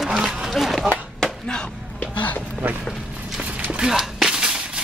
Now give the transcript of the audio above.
No. Like.